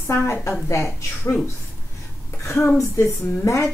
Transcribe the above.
Side of that truth comes this magic.